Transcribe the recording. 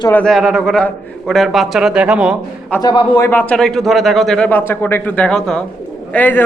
চলে যায় এটা করে ওটার বাচ্চাটা দেখামো। আচ্ছা বাবু, ওই বাচ্চাটা একটু ধরে দেখাও তো, এটার বাচ্চা কোটা একটু দেখাও তো। এই যে।